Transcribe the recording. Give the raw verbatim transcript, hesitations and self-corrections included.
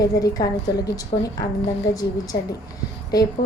పేదరికాన్ని తొలగించుకొని ఆనందంగా జీవించండి. రేపు.